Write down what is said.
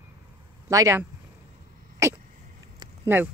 Lie down. Hey. No.